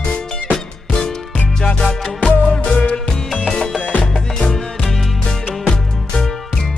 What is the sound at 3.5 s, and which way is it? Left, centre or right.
Music, centre.